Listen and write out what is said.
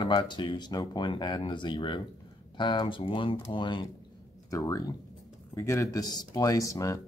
By 2, so no point in adding a 0, times 1.3. We get a displacement